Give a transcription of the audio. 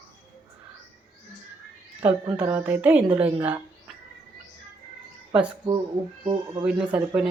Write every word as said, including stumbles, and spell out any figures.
కలుపుకున్న తర్వాత అయితే ఇందులో ఇంకా పసుపు, ఉప్పు అవన్నీ సరిపోయినాయి.